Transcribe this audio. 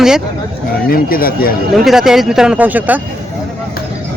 आहेत? नेमके जाती आले. नेमकी जाते आहेत मित्रांनो, पाहू शकता.